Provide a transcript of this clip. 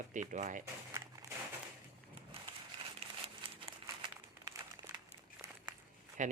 ติดไว้